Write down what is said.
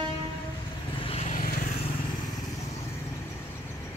(no speech)